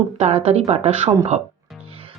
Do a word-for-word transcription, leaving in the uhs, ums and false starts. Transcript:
খুব তাড়াতাড়ি বাটা সম্ভব।